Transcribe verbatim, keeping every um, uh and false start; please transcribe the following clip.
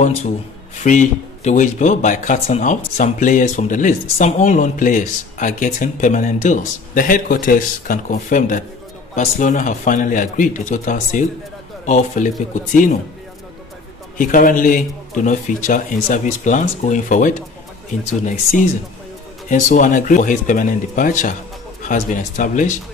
Want to free the wage bill by cutting out some players from the list. Some on-loan players are getting permanent deals. The headquarters can confirm that Barcelona have finally agreed the total sale of Philippe Coutinho. He currently do not feature in Xavi's plans going forward into next season, and so an agreement for his permanent departure has been established.